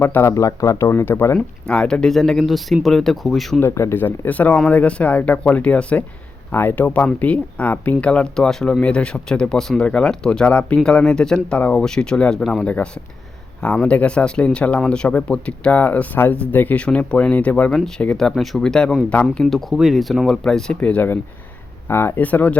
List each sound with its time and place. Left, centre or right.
0.0 s speech: left
0.3 s speech: left
0.9 s speech: left
1.6 s speech: centre
3.6 s speech: left; by 19.5 s centre
19.7 s speech: centre
20.2 s speech: centre
21.8 s speech: left